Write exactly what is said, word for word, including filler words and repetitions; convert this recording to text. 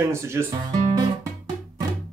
Strings are just.